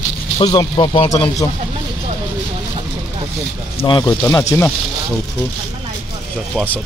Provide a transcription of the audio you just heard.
Hoi jong pang pang chanam chu. Nang koi ta na china. Lo thu. Ja pa sa.